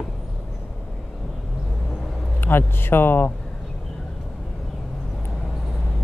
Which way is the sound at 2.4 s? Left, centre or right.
Left.